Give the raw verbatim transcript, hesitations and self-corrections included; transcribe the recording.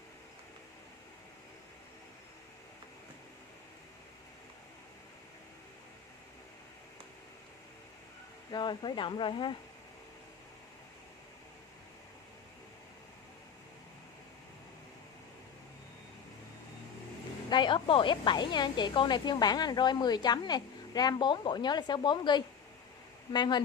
Rồi khởi động rồi ha. Đây Oppo F bảy nha anh chị, con này phiên bản Android mười chấm này, RAM bốn, bộ nhớ là sáu mươi bốn gi ga bai. Màn hình.